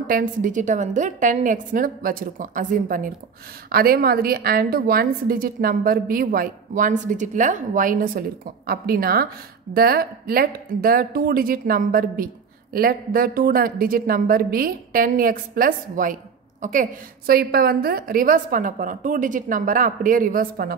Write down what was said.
Tense டிஜிட்டை வந்து 10xன்னு வச்சுருக்கோம், assume பண்ணியிருக்கோம். அதே மாதிரி and ones digit number be y, ones டிஜிட்டில் ஒய்னு சொல்லியிருக்கோம். அப்படின்னா let the two digit number be, let the two digit number be 10x plus y. Okay, so இப்போ வந்து ரிவர்ஸ் பண்ண போகிறோம். டூ டிஜிட் நம்பரை அப்படியே ரிவர்ஸ் பண்ண.